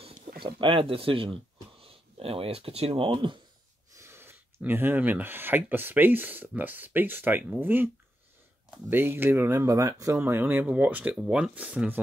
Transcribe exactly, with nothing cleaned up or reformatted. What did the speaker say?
That's a bad decision. Anyway, let's continue on. You have in Hyperspace, the space-type movie. Vaguely remember that film. I only ever watched it once, and it's